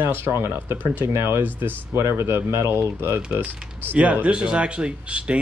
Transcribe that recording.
Now strong enough. The printing now is this whatever the metal, the steel. Yeah, this is actually stainless.